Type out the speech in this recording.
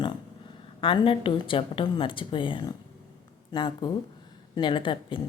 అన్నట్టు చెప్పడం మర్చిపోయాను. నాకు నెల తప్పింది.